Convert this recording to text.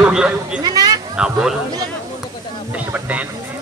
Now ball. Number 10.